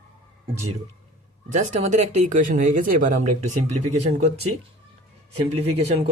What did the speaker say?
zero. Just আমাদের একটা equation হয়ে গেছে। এবার আমরা একটু সিম্পলিফিকেশন করছি। সিম্পলিফিকেশন।